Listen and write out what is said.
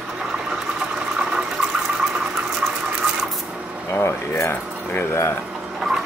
Oh yeah, look at that.